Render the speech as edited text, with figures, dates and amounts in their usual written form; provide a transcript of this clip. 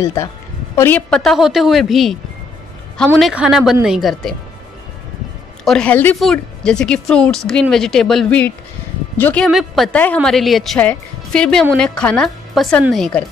मिलता और ये पता होते हुए भी हम उन्हें खाना बंद नहीं करते। और हेल्दी फूड जैसे कि fruits, green vegetable, wheat, जो कि हमें पता है हमारे लिए अच्छा है, फिर भी हम उन्हें खाना पसंद नहीं करते।